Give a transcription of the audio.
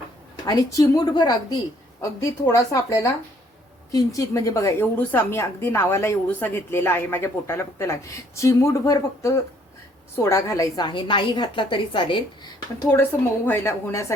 आणि चिमूटभर अगदी अगदी थोडासा आपल्याला किंचित, म्हणजे बघा एवढूसा, मी अगदी नावाला एवढूसा घेतलेला आहे, माझ्या बोटाला फक्त चिमूटभर फक्त सोडा घालायचा आहे. नाही घातला तरी चालेल, पण थोडंसं मऊ होण्यासाठी.